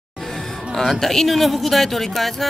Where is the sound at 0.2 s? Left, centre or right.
Centre.